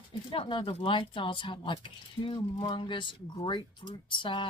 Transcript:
If you don't know, the Blythe dolls have like humongous grapefruit size.